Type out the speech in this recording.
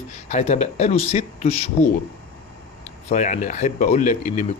هيتبقى له 6 شهور. فيعني أحب أقول لك ان.